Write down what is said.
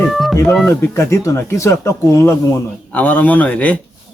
এবার মনে হয় ভিক্ষা দিত না, কিছু একটা কোন লাগবো মনে হয়। আমারও মনে হয় রে।